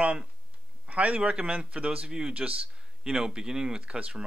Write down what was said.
Highly recommend for those of you just, you know, beginning with custom